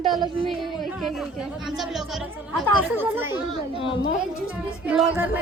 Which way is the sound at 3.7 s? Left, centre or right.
Centre.